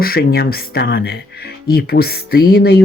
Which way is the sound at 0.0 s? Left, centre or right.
Left.